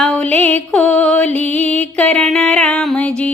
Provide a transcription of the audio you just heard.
पावले खोली करण रामजी.